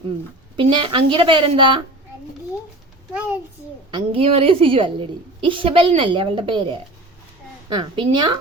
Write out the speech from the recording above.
പിന്നെ അങ്കിയുടെ പേരെന്താ? അങ്കി മറിയ സിജു അല്ലേടി, ഇഷബൽ എന്നല്ലേ അവളുടെ പേര്? ആ, പിന്നെ?